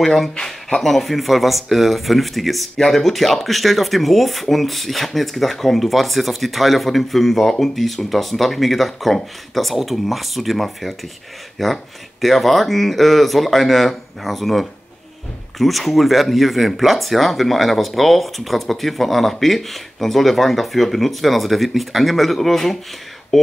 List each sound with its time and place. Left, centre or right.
0.0 s speech: centre
0.4 s a sound: centre
0.8 s speech: centre